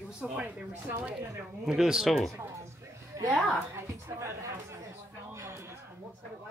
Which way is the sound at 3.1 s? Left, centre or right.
Right.